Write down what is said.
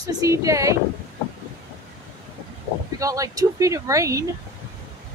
Christmas Eve day. We got like 2 feet of rain.